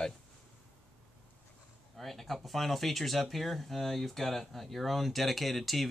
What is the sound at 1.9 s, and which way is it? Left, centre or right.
Speech, centre.